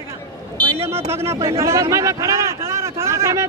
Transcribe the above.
पहले मत भगना, पहले मत खड़ा रहा, खड़ा रहा, खड़ा रहा।